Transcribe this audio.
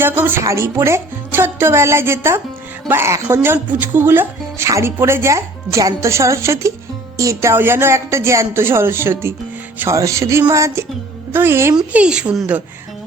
যেরকম শাড়ি পরে ছোট্টবেলায় যেতাম, বা এখন যেমন পুচকুগুলো শাড়ি পরে যায় জ্যান্ত সরস্বতী, এটাও যেন একটা জ্যান্ত সরস্বতী। সরস্বতী মা তো এমনিই সুন্দর।